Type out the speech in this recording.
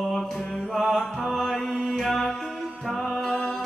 は買い上げた。